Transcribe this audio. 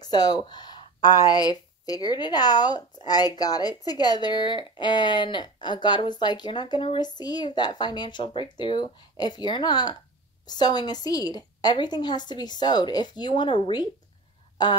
So I figured it out. I got it together, and God was like, you're not going to receive that financial breakthrough if you're not sowing a seed. Everything has to be sowed. If you want to reap,